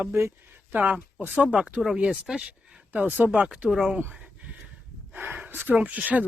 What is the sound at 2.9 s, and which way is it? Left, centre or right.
Speech, right.